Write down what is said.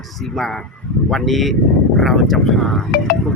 สีมา วันนี้เราจะพาทุก